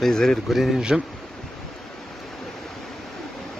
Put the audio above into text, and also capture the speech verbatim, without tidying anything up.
يزرير قولين نجم.